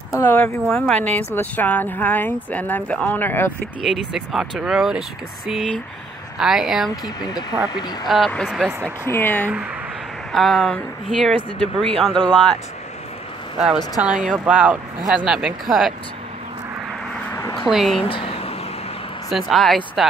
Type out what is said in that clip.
Hello everyone, my name is LaShawn Hines and I'm the owner of 5086 Alter Road. As you can see, I am keeping the property up as best I can. Here is the debris on the lot that I was telling you about. It has not been cut, cleaned since I stopped.